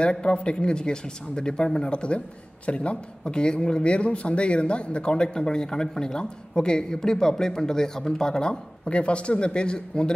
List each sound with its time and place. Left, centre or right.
0.0 s speech: left